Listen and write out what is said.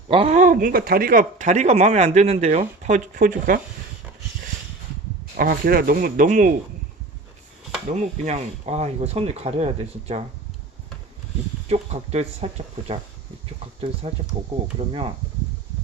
아, 뭔가 다리가 마음에 안 드는데요. 포즈가. 아, 게다가 너무 너무 너무 그냥, 아, 이거 손을 가려야 돼 진짜. 이쪽 각도에서 살짝 보자. 이쪽 각도에서 살짝 보고 그러면.